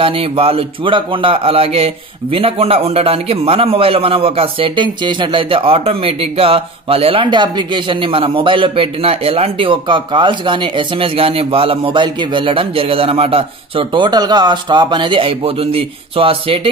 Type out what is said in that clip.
కానీ వాళ్ళు చూడకుండా అలాగే వినకుండా ఉండడానికి మన మొబైల్లో మనం ఒక సెట్టింగ్ చేసినట్లయితే ఆటోమేటిక్ గా వాళ్ళు ఎలాంటి అప్లికేషన్ ని మన మొబైల్లో పెట్టినా ఎలాంటి ఒక్క కాల్స్ కానీ SMS కానీ వాళ్ళ మొబైల్ కి వెళ్ళడం జరగదనమాట. సో టోటల్ గా ఆ స్టాప్ అనేది అయిపోతుంది. సో ఆ సెట్టింగ్.